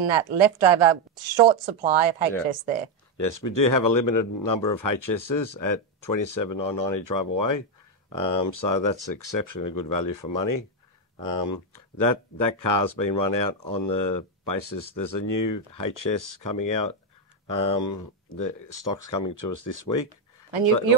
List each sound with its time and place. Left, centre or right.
0.1 s speech: right
3.2 s speech: left